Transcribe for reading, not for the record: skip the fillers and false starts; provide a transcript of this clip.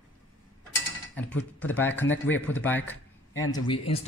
And put back, connect wire, put back, and we install.